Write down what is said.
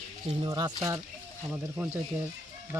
বিভিন্ন রাস্তার আমাদের পঞ্চায়েতের।